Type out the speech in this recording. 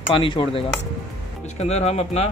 पानी छोड़ देगा। इसके अंदर हम अपना